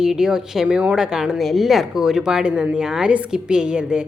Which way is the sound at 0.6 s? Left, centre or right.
Right.